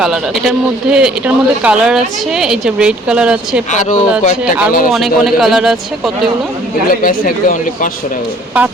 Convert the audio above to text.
Colour আছে এটার মধ্যে কালার আছে, এই যে রেড কালার আছে, পার্পল আছে, আরো কয়েকটা colour আছে, দেওয়া আরো অনেক অনেক যাবে। কালার আছে। কত এগুলো? এগুলো প্রাইস থাকবে অনলি 500 টাকা করে।